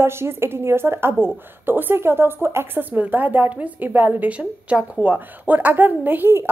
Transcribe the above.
She is 18 years और above, तो उससे क्या होता है, उसको एक्सेस मिलता है, that means validation check हुआ। और अगर नहीं।